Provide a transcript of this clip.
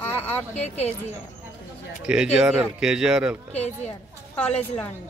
RK KGR. KGRL. KGR కాలేజీలో అండి.